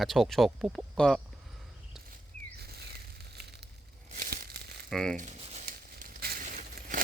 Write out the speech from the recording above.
ฉกฉกปุ๊บก็